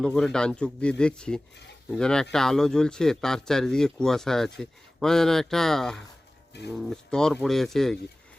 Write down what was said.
করে ডান চোখ দিয়ে দেখছি যেন একটা আলো জ্বলছে, তার চারিদিকে কুয়াশা আছে, মানে যেন একটা স্তর পড়ে আছে আর কি।